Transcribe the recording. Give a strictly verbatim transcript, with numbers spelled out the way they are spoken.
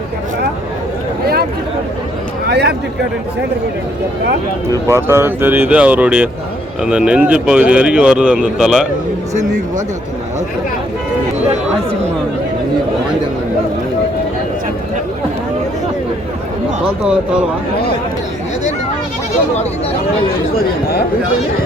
இது பார்த்தாவே தெரியுது, அவருடைய அந்த நெஞ்சு பகுதி வரைக்கும் வருது அந்த தலை. నీకు బాగుంది. తోలుతావా తోలవా?